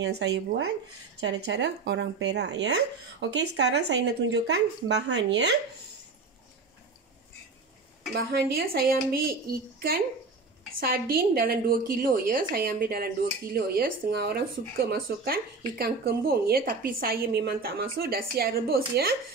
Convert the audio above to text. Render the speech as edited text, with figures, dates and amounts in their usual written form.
Yang saya buat cara-cara orang Perak ya. Okey, sekarang saya nak tunjukkan bahan ya. Bahan dia, saya ambil ikan sardin dalam 2 kilo ya. Saya ambil dalam 2 kilo ya. Setengah orang suka masukkan ikan kembung ya, tapi saya memang tak masuk, dah siap rebus ya.